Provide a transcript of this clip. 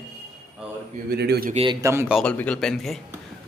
और पीयू भी रेडी हो चुकी है एकदम गॉगल बिगल पहन के।